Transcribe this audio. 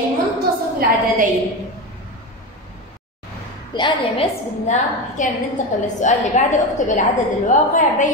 منتصف العددين. الآن يا مس بدنا حكينا ننتقل للسؤال اللي بعده، اكتب العدد الواقع بين.